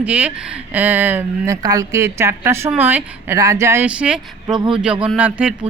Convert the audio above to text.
যে কালকে 4টার সময় রাজা এসে প্রভু জগন্নাথের।